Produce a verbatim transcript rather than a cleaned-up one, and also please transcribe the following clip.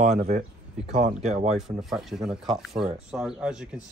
Of it, you can't get away from the fact you're gonna cut through it. So as you can see,